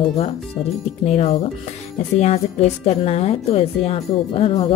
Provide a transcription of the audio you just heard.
होगा, सॉरी दिख नहीं रहा होगा, ऐसे यहाँ से प्रेस करना है तो ऐसे यहाँ पे ओपन होगा।